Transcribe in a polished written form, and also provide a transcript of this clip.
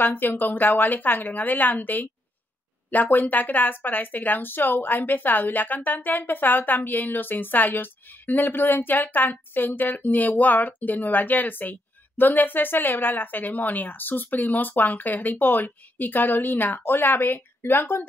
Canción con Rauw Alejandro en adelante. La cuenta atrás para este gran show ha empezado y la cantante ha empezado también los ensayos en el Prudential Center Newark de Nueva Jersey, donde se celebra la ceremonia. Sus primos Juan G. Ripoll y Carolina Olave lo han contado.